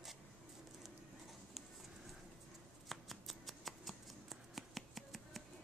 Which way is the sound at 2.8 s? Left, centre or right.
Centre.